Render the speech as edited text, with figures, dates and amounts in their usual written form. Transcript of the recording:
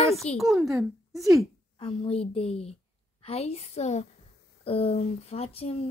Ascundem, zi! Am o idee. Hai să facem.